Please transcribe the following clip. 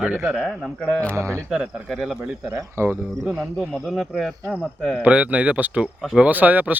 ಮಾಡಿದ್ದಾರೆ, ನಮ್ ಕಡೆ ಎಲ್ಲ ಬೆಳಿತಾರೆ, ತರಕಾರಿ ಎಲ್ಲ ಬೆಳಿತಾರೆ. ಹೌದು. ಇದು ನಂದು ಮೊದಲನೇ ಪ್ರಯತ್ನ ಮತ್ತೆ ಪ್ರಯತ್ನ ಇದೆ ಫಸ್ಟು, ವ್ಯವಸಾಯ